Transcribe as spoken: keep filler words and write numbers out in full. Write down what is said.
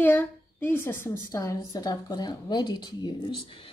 Here, these are some stones that I've got out ready to use.